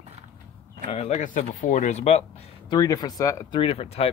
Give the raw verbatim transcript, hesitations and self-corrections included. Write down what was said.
All right, like I said before, there's about three different three different types.